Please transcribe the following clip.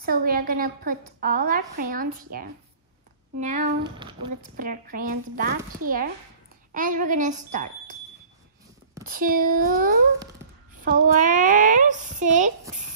So we are gonna put all our crayons here. Now let's put our crayons back here and we're gonna start. 2, 4, 6,